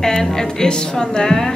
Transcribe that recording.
En het is vandaag.